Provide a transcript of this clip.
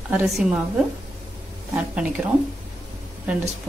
அரிசி மாவு ஆட் பண்ணிக்கிறோம் 2 ஸ்பூன்.